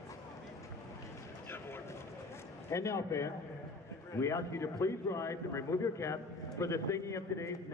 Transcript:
And now, fans, we ask you to please rise and remove your cap for the singing of today's